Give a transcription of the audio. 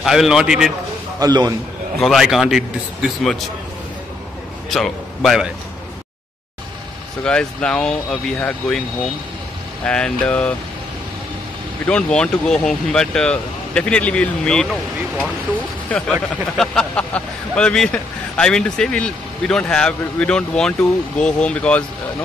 I will not eat it alone because I can't eat this much. Chalo, bye bye. So guys, now we are going home, and we don't want to go home, but definitely we will meet. No, we want to, but well, I mean to say we don't want to go home because.